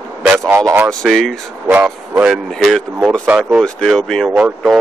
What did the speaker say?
That's all the RCs. And here's the motorcycle. It's still being worked on.